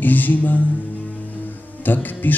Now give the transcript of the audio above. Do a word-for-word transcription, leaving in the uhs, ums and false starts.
I zima, tak pisze.